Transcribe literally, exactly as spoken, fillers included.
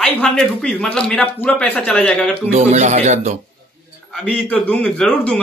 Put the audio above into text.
Five hundred rupees मतलब मेरा पूरा पैसा चला जाएगा अगर तुम इसको दो मेरा जीत गए। हजार दो। अभी तो दूंगा, जरूर दूंगा।